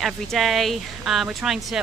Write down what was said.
Every day. We're trying to